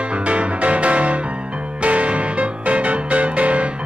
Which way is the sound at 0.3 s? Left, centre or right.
Right.